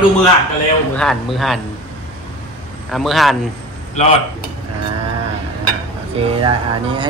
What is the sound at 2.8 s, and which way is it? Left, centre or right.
Speech, centre.